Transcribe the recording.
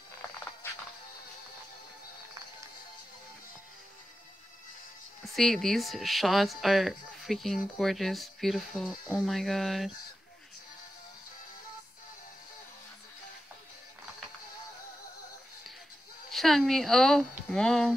See, these shots are freaking gorgeous, beautiful. Oh my god. Changmi, oh, whoa.